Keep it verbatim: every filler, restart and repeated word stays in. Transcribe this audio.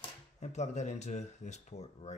And plug that into this port right.